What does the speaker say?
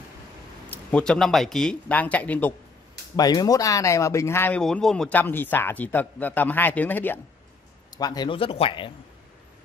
1.57 kg đang chạy liên tục. 71A này mà bình 24V 100 thì xả chỉ tầm 2 tiếng là hết điện. Các bạn thấy nó rất khỏe.